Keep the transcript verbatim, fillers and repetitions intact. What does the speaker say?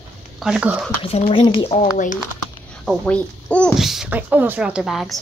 Gotta go, or then we're gonna be all late. Oh, wait. Oops. I almost forgot their bags.